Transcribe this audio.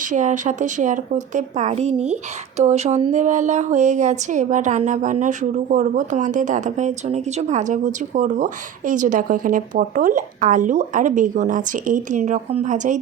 সাথে শেয়ার করতে পারিনি। তো সন্ধেবেলা হয়ে গেছে, এবার রান্না বান্না শুরু করব। তোমাদের দাদাভাইয়ের জন্য কিছু ভাজাভুজি করব। এই যে দেখো এখানে পটল, আলু আর বেগুন আছে, এই তিন রকম ভাজাই।